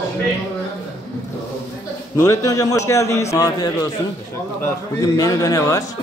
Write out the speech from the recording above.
Nurettin Hocam hoş geldiniz. Afiyet olsun. Bugün menüde ne var?